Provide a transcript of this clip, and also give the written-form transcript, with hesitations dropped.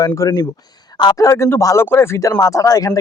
Join করে নিব। আপনারা কিন্তু ভালো করে ফিতার মাথাটা এখান থেকে।